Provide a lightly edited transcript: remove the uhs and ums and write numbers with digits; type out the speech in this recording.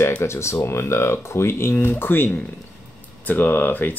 下一个就是我们的 Queen Queen，这个非。